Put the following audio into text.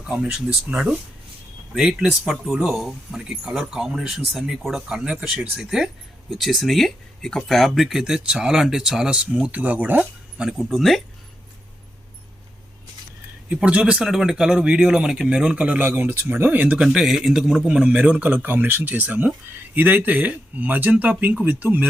Combination తీసుకున్నాడు. Weightless పట్టులో మనకి కలర్ కాంబినేషన్స్ అన్ని కూడా కల్నేత షేడ్స్ అయితే వచ్చేసినాయి. ఇక ఫ్యాబ్రిక్ అయితే చాలా అంటే చాలా స్మూత్ గా కూడా మనకు ఉంటుంది. ఇప్పుడు చూపిస్తున్నటువంటి కలర్ వీడియోలో మనకి మెరూన్ కలర్ లాగా ఉండొచ్చు మేడం. ఎందుకంటే ఇంతకు మునుపు మనం maroon colour combination చేసాము. ఇదైతే magenta pink with.